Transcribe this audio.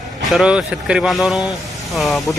तर शेतकरी बांधवांनो, बुधवार.